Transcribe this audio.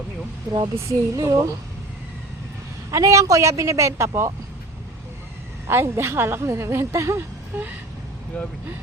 Grabe sili, oh. Ano yan, kuya? Binibenta po? Ay, hindi. Akala ko binibenta. Grabe.